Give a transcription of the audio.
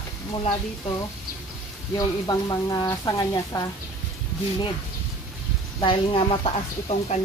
Mula dito, yung ibang mga sanga niya sa gilid. Dahil nga mataas itong kanyang.